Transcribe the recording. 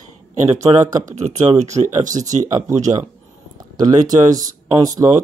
In the Federal Capital Territory (FCT) Abuja. The latest onslaught.